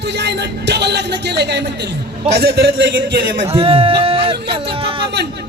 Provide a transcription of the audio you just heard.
तुझ्या आईनं डबल लग्न केलंय काय म्हणते? का जत्रेत लगीन केले म्हणते? मग म्हणून म्हणतोय पप्पा म्हण.